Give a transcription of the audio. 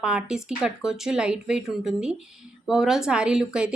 పార్టీస్కి కట్టుకోవచ్చు, light weight ఉంటుంది. ఓవరాల్ శారీ లుక్ అయితే.